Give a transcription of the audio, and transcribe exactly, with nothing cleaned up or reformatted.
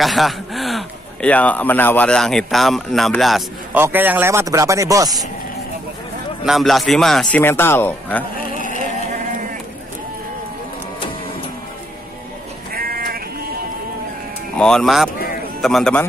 Yang menawar yang hitam enam belas. Oke, yang lewat berapa nih, Bos? enam belas lima simental. Hah? Mohon maaf teman-teman.